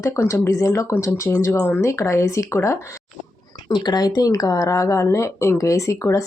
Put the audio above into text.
అయితే కొంచెం డిజైన్లో కొంచెం చేంజ్గా ఉంది. ఇక్కడ ఏసీ కూడా ఇక్కడ అయితే ఇంకా రాగానే ఇంకా ఏసీ కూడా.